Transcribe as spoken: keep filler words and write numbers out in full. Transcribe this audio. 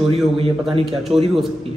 चोरी हो गई है, पता नहीं क्या, चोरी भी हो सकती है।